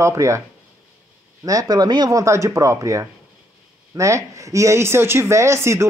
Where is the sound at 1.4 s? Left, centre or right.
Right.